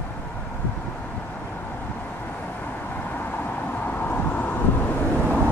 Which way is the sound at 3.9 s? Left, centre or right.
Left.